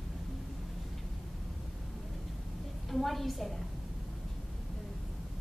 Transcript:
And why do you say that? Because